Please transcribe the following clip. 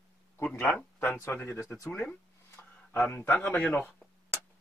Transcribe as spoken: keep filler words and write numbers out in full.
Guten Klang, dann solltet ihr das dazu nehmen. Ähm, dann haben wir hier noch